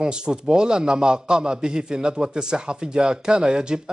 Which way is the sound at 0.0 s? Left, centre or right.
Right.